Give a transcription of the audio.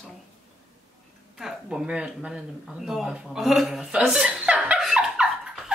That What, Marilyn? I don't know why I thought Marilyn first.